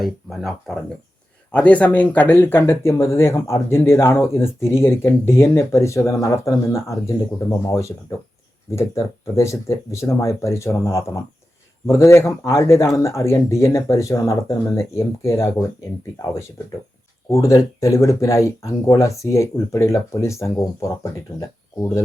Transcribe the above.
മനാഫ് പറഞ്ഞു. അതേസമയം കടലിൽ കണ്ടെത്തിയ മൃതദേഹം അർജുന്റേതാണോ എന്ന് സ്ഥിരീകരിക്കാൻ DNA പരിശോധന നടത്തണമെന്ന് അർജുന്റെ കുടുംബം ആവശ്യപ്പെട്ടു. വിദഗ്ധർ പ്രദേശത്ത് വിശദമായ പരിശോധന നടത്തണം. മൃതദേഹം ആരുടേതാണെന്ന് അറിയാൻ DNA പരിശോധന നടത്തണമെന്ന് MK Raghavan MP ആവശ്യപ്പെട്ടു. കൂടുതൽ തെളിവെടുപ്പിനായി അങ്കോള CI ഉൾപ്പെടെയുള്ള പോലീസ് സംഘവും പുറപ്പെട്ടിട്ടുണ്ട്. കൂടുതൽ.